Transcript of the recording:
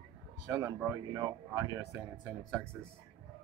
Chilling, bro. You know, out here in San Antonio, Texas.